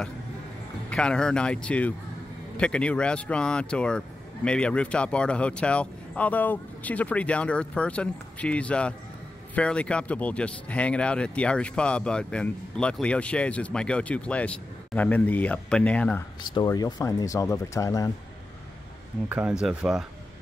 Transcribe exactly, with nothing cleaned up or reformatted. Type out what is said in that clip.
Kind of her night to pick a new restaurant or maybe a rooftop bar at a hotel. Although she's a pretty down-to-earth person. She's uh, fairly comfortable just hanging out at the Irish pub, uh, and luckily O'Shea's is my go-to place. And I'm in the uh, banana store. You'll find these all over Thailand. All kinds of uh,